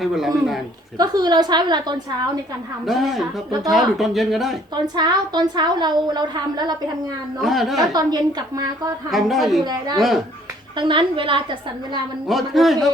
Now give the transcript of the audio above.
เวลาไม่นานเสร็จ ก็คือเราใช้เวลาตอนเช้าในการทำ ได้ ใช่ไหมคะ ครับตอนเช้าหรือตอนเย็นก็ได้ ตอนเช้าเราทำแล้วเราไปทำงานเนาะ ได้ แล้วตอนเย็นกลับมาก็ทำ ทำได้อีก ก็ดูแลได้ เออ ดังนั้นเวลาจัดสรรเวลามัน อ๋อ มันโอเค ใช่ครับ